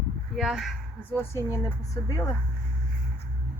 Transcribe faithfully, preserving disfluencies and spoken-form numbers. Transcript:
Я з осені не посадила.